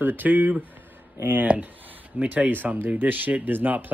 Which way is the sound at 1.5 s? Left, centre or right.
Right.